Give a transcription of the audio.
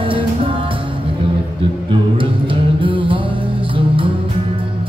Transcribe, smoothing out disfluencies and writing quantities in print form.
I got the door and turned the lights down low.